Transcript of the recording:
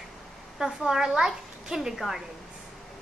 Before like kindergartens.